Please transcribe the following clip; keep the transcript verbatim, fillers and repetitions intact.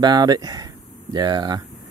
About it. Yeah.